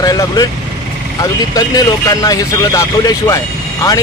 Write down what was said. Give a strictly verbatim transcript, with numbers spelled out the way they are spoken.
करायला लागलोय. अगदी तज्ज्ञ लोकांना हे सगळं दाखवल्याशिवाय आणि.